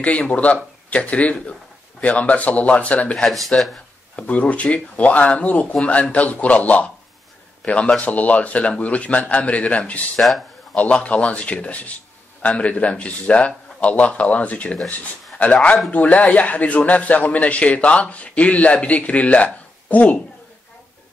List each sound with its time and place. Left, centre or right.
0.0 s a man's voice: left
3.2 s speech: centre
4.2 s a man's voice: left
15.9 s a man's voice: left